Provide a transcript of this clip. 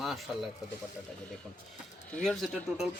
মাশাআল্লাহ একটা দোপাট্টাটাকে দেখুন। তো ভিউয়ার্স, এটা টোটাল।